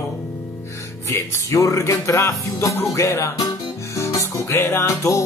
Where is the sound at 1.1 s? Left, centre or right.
Left.